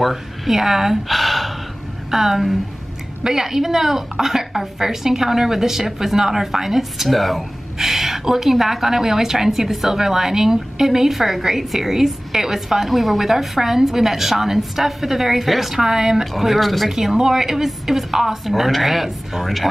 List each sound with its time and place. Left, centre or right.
0.0 s a woman's voice: centre
1.0 s gasp: centre
2.0 s a woman's voice: centre
7.1 s a woman's voice: centre
15.8 s a woman's voice: centre
16.3 s speech: centre
16.9 s a woman's voice: centre